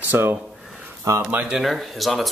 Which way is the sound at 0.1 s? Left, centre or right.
Right.